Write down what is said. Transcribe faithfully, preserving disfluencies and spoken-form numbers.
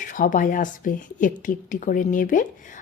সবাই আসবে, একটি একটি করে নেবে।